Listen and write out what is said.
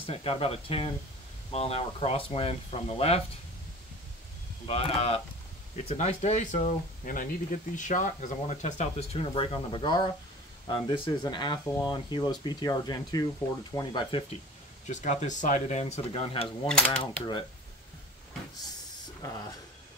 Got about a 10 mile an hour crosswind from the left, but it's a nice day, so, and I need to get these shot because I want to test out this tuner brake on the Bergara. This is an Athlon Helos BTR Gen 2 4-20 by 50. Just got this sighted in so the gun has one round through it.